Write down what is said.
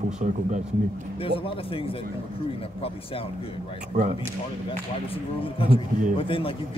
Full circle back to me. There's a lot of things that in recruiting that probably sound good, right? Like being part of the best wide receiver room in the country. Yeah. But then, like, you